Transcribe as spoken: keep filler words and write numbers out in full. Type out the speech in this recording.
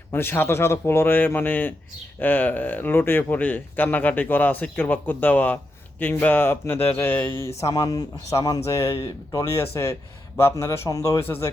মানে সাথে সাথে ফ্লোরে মানে লুটিয়ে পড়ে কান্নাকাটি করা, সিক্কর বাক্কর দেওয়া, কিংবা আপনাদের এই সামান সামান যে ট্রলি আছে বা আপনারা সন্দেহ হয়েছে যে।